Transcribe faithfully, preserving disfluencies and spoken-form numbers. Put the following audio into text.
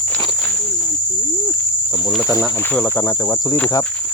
ตำบลรัตนะอำเภอรัตนะจังหวัดสุรินทร์ครับ